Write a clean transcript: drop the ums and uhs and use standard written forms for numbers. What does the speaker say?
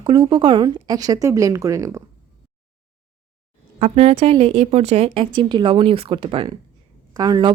সবগুলো উপকরণ একসাথে ব্লেন্ড করে নেব। আপনারা চাইলে এই পর্যায়ে এক চিমটি লবণ ইউজ করতে পারেন, কারণ।